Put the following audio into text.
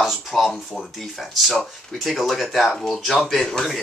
A problem for the defense. So we take a look at that. We'll jump in. We're going to get